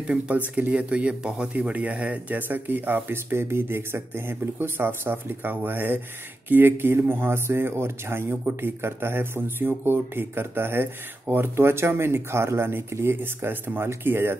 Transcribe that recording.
Pimples के लिए तो ये बहुत ही बढ़िया है। जैसा कि आप इस पे भी देख सकते हैं, बिल्कुल साफ साफ लिखा हुआ है कि ये कील मुहासे और झाइयों को ठीक करता है, फुंसियों को ठीक करता है और त्वचा में निखार लाने के लिए इसका इस्तेमाल किया जाता है।